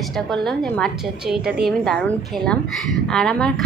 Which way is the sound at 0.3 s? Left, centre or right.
Centre.